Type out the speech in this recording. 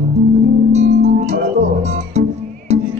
Para todos.